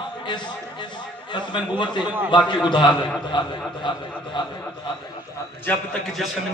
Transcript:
इस खत्म नबूवत ते बाकी उधार है। जब तक जश्न।